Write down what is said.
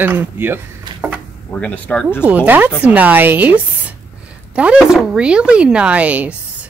And Yep. We're going to start just pulling Ooh, that's stuff out. nice. That is really nice.